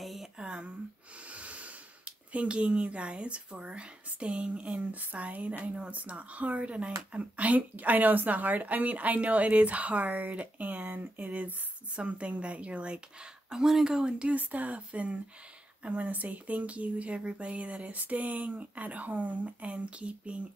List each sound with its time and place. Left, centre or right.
0.0 s a sound: centre
0.4 s a sound: right
1.3 s speech: right
12.0 s speech: right
13.5 s speech: centre
13.8 s speech: centre
14.3 s speech: right
16.1 s speech: right